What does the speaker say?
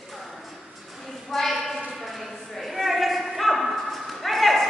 He's right to keep her name straight. Here, Angus, come. Angus!